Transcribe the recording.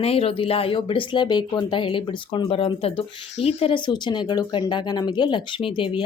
ಇರೋದಿಲ್ಲ, ಅಯ್ಯೋ ಬಿಡಿಸ್ಲೇಬೇಕು ಅಂತ ಹೇಳಿ ಬಿಡಿಸ್ಕೊಂಡು ಬರೋವಂಥದ್ದು. ಈ ಥರ ಸೂಚನೆಗಳು ಕಂಡಾಗ ನಮಗೆ ಲಕ್ಷ್ಮೀ ದೇವಿಯ.